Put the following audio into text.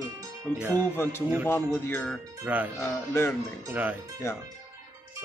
improve and to move on with your learning. Right. Yeah.